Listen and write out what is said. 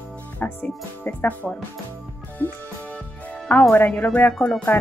Así, de esta forma. Ahora yo lo voy a colocar.